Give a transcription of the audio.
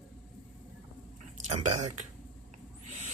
I'm back.